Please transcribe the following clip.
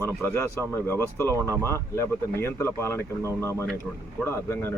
మనం ప్రజాస్వామ్య వ్యవస్థలో ఉన్నామా లేకపోతే నియంత్రణ పాలన కింద ఉన్నామా అనేటువంటిది కూడా అర్థం కాని.